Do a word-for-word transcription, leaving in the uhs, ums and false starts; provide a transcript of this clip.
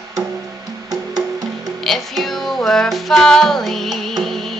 If you were falling.